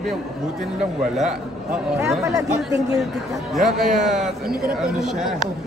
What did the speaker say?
Buti na lang wala. Kaya pala guilty-guilty ka. Yeah, kaya ano siya.